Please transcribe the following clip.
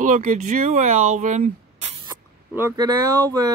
Look at you, Alvin. Look at Alvin.